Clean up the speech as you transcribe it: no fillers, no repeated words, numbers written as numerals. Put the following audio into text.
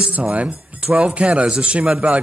This time, 12 cantos of Srimad.